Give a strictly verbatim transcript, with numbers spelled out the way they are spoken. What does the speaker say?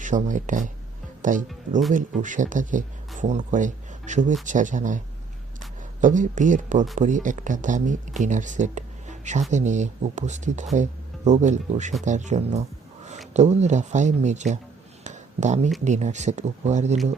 সময়টায়। তাই রুবেল ও শ্বেতাকে ফোন করে শুভেচ্ছা জানায়। তবে বিয়ের পরপরই একটা দামি ডিনার সেট সাথে নিয়ে উপস্থিত হয় রুবেল ও শ্বেতার জন্য। তো বন্ধুরা, ফাহিম মির্জা দামি ডিনার সেট উপহার দিল।